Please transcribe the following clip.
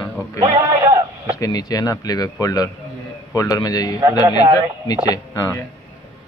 Okay, उसके नीचे है ना playback folder, folder में जाइए, उधर नीचे, हाँ।